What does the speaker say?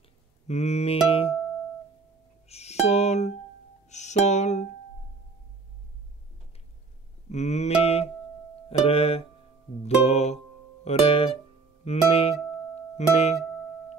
Μι, σολ, σολ, μι, ρε, ντο, ρε, μι, μι.